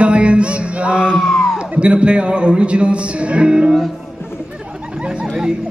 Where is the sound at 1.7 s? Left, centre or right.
Right.